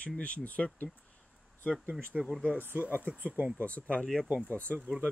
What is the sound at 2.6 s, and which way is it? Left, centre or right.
Speech, right.